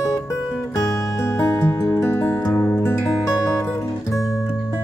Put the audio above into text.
(no speech)